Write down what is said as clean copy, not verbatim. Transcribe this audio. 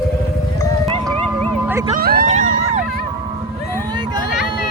Oh my God! Oh my God!